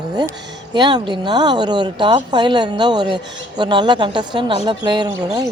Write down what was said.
ஏன் அப்படின்னா அவர் ஒரு டாப் 5ல இருந்தால் ஒரு நல்ல கண்டஸ்டன்ட், நல்ல பிளேயரும் கூட.